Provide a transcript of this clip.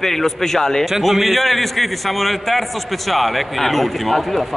Per lo speciale 1 milione di iscritti, siamo nel terzo speciale, quindi l'ultimo.